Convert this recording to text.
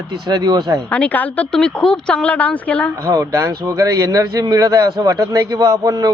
तिसरा दिवस आहे. आणि काल तर तुम्ही खूप चांगला डान्स केला. हो, डान्स वगैरे एनर्जी मिळत आहे. असं वाटत नाही की बा आपण.